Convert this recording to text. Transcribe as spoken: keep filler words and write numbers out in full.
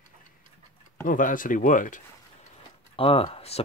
Oh, that actually worked. Ah, so.